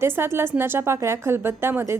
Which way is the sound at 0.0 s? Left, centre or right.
Right.